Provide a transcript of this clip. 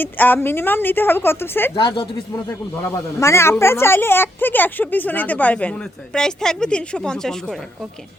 Minimum নিতে হবে কত সেট? যার যত পিস মনে চায়, কোনো ধরা বাঁধা নেই। সেটা বলবো মানে আপনারা না। চাইলে 1 থেকে 100 পিসও নিতে যার যত piece পারবেন। মনে চায়। প্রাইস থাকবে 350 করে। 350 টাকা। ওকে।